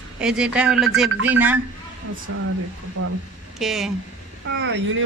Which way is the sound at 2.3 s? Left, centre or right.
Right.